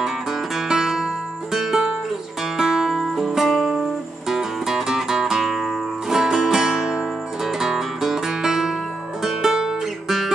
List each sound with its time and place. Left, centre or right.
0.0 s music: centre